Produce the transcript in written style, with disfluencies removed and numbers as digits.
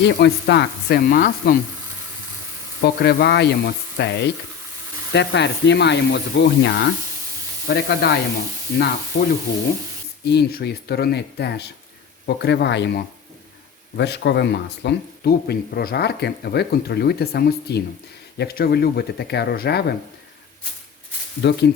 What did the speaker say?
І ось так цим маслом покриваємо стейк. Тепер знімаємо з вогня, перекладаємо на фольгу. З іншої сторони теж покриваємо вершковим маслом. Ступень прожарки ви контролюєте самостійно. Якщо ви любите таке рожеве, до кінця.